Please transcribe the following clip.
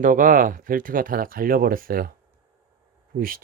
벨트가 다 갈려버렸어요. 보이시죠?